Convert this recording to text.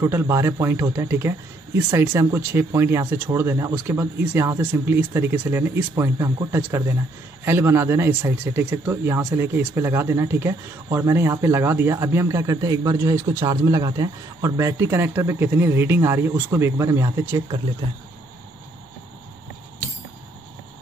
Total 12 point होते हैं, ठीक है। इस साइड से हमको 6 पॉइंट यहाँ से छोड़ देना है। उसके बाद इस यहाँ से सिंपली इस तरीके से लेना है, इस पॉइंट पे हमको टच कर देना है, एल बना देना इस साइड से, ठीक है। तो यहाँ से लेके इस पे लगा देना, ठीक है। और मैंने यहाँ पे लगा दिया। अभी हम क्या करते हैं, एक बार जो है इसको चार्ज में लगाते हैं और बैटरी कनेक्टर पे कितनी रीडिंग आ रही है उसको भी एक बार हम यहाँ से चेक कर लेते हैं।